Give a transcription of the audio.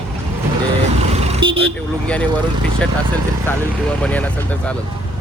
म्हणजे लुंगी आणि वरून टी शर्ट असेल तरी चालेल किंवा बनियान असेल तर चालेल.